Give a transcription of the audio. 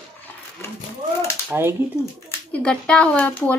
आएगी तू? ये गट्टा हुआ पोल।